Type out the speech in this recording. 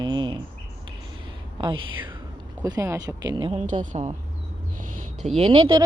아휴, 고생하셨겠네 혼자서. 자, 얘네들은.